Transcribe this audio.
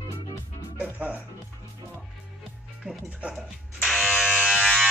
Look at that. What? That.